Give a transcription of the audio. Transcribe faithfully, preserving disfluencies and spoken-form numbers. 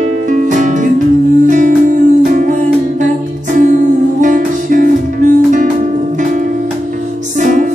You went back to what you knew. So.